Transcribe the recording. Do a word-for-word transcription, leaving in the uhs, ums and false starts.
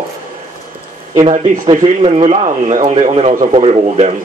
I den här Disney-filmen Mulan, om det, om det är någon som kommer ihåg den.